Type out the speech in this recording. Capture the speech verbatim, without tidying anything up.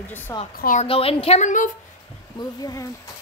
We just saw a car go in. Cameron, move. Move your hand.